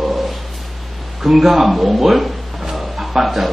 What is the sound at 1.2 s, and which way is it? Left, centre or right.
Speech, centre.